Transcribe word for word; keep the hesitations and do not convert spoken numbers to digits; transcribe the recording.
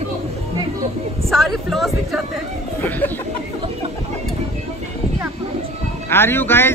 सारे फ्लॉज दिख जाते हैं। Are you guys?